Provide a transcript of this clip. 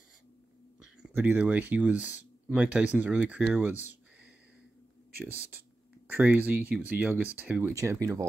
But either way, Mike Tyson's early career was just crazy. He was the youngest heavyweight champion of all